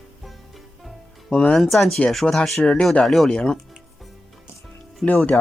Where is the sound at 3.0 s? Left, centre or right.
Centre.